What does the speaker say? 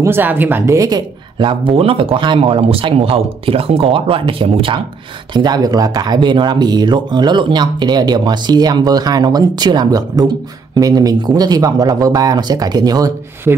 Đúng ra phiên bản DX ấy là vốn nó phải có hai màu là màu xanh màu hồng thì nó không có, loại để chỉ màu trắng. Thành ra việc là cả hai bên nó đang bị lẫn lộn nhau, thì đây là điểm mà CM ver 2 nó vẫn chưa làm được đúng. Nên mình cũng rất hy vọng đó là ver 3 nó sẽ cải thiện nhiều hơn. Về.